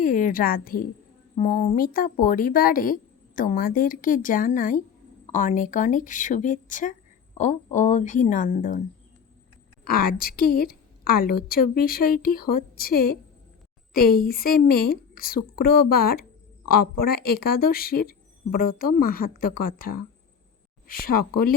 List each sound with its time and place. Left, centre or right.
0.0 s speech: left
9.8 s a woman's voice: left
14.2 s a woman's voice: left
21.0 s speech: left